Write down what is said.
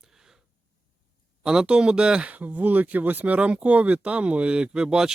А на тому, де вулики восьмирамкові, там, як ви бачите,